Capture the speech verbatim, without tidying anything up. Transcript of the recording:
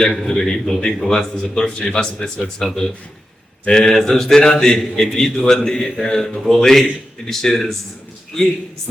Дякую, дорогі владико, вас за запрошення, вас, отець Олександр. Е, Завжди радий відвідувати е, Волинь, тим більше з- і з